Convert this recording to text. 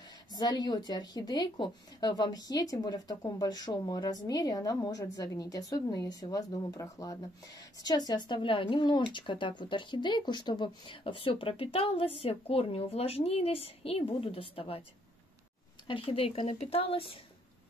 Зальете орхидейку в мхе, тем более в таком большом размере, она может загнить, особенно если у вас дома прохладно. Сейчас я оставляю немножечко так вот орхидейку, чтобы все пропиталось, корни увлажнились, и буду доставать. Орхидейка напиталась.